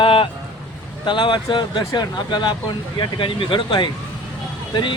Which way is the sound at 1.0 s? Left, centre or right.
Left.